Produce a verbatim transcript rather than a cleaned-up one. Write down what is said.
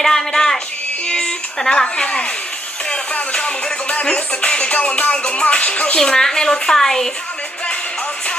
ได้ไม่ได้ แต่น่ารักแค่ไหน หิมะในรถไฟ